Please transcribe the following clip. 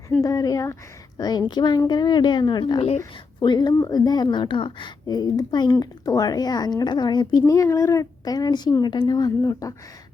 എന്താ പറയുക, എനിക്ക് ഭയങ്കര പേടിയായിരുന്നു കേട്ടോ. ഫുള്ളും ഇതായിരുന്നു കേട്ടോ. ഇത് ഭയങ്കര തുഴയാ, അങ്ങോട്ട് തുഴയാ. പിന്നെ ഞങ്ങൾ റിട്ടേൺ അടിച്ച് ഇങ്ങോട്ട് തന്നെ വന്നു കേട്ടോ.